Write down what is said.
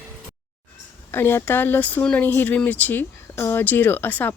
आणि आता लसूण आणि हिरवी मिरची, जिरं असं.